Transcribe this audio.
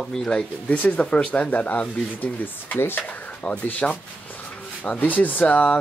Me, like, this is the first time that I'm visiting this place, this shop. This is